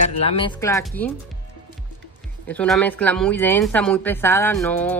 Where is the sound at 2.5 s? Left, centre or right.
Centre.